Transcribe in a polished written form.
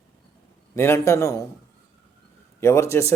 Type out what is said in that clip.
నేనంటాను, ఎవరు చేసే